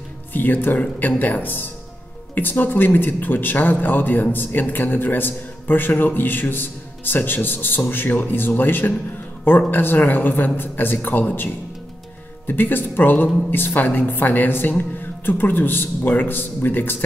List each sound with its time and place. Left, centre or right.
0.3 s speech: left